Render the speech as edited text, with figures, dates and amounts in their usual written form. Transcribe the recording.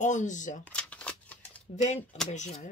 11. 20, ben,